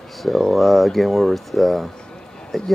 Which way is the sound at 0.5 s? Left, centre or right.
Centre.